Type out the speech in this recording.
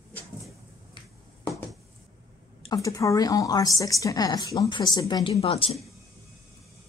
After powering on R16F, long press the binding button.